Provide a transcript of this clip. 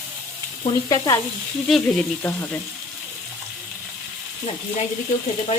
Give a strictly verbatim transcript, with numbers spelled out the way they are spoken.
পনিরটাকে আগে ঘি দিয়ে ভেজে নিতে হবে। না, ঘি নাই যদি কেউ খেতে পারে।